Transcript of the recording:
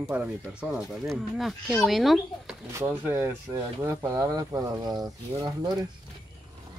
Para mi persona también. Ah, qué bueno. Entonces, algunas palabras para la señora Flores.